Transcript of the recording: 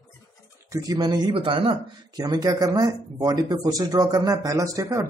क्योंकि मैंने यही बताया ना कि हमें क्या करना है, बॉडी पे फोर्सेस ड्रॉ करना है, पहला स्टेप है, और।